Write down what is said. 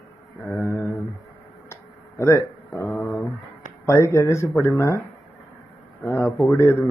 అదే పైకి ఎగసి పడిన పొగిడేది.